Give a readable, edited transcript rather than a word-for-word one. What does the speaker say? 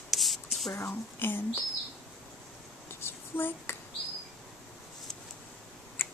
Swirl and just flick.